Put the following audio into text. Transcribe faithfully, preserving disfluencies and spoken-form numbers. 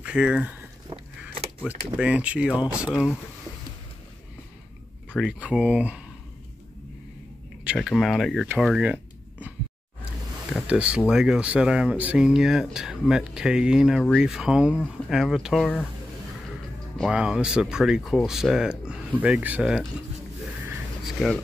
Here with the Banshee also. Pretty cool. Check them out at your Target. Got this Lego set I haven't seen yet. Metkayina Reef Home Avatar. Wow, this is a pretty cool set. Big set. It's got